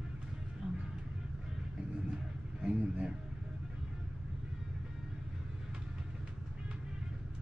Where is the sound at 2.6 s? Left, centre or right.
Right.